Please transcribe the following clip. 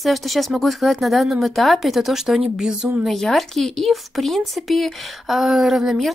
Что сейчас могу сказать на данном этапе, это то, что они безумно яркие и, в принципе, равномерно.